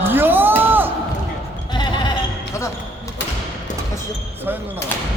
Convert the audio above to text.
이야! 가자. 가시죠. 서현 누나.